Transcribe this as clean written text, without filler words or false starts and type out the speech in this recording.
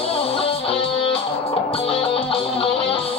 (no speech)